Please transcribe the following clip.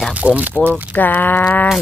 Kita kumpulkan.